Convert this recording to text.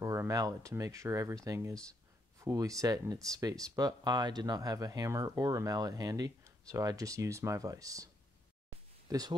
Or a mallet to make sure everything is fully set in its space, but I did not have a hammer or a mallet handy, so I just used my vise. This whole